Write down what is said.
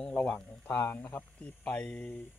ระหว่างทางนะครับที่ไป